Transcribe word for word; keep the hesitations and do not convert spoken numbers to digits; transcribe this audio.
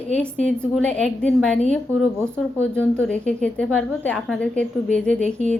এই চিপসগুলো একদিন বানিয়ে পুরো বছর পর্যন্ত রেখে খেতে পারবো। তো আপনাদেরকে একটু বেজে দেখিয়ে।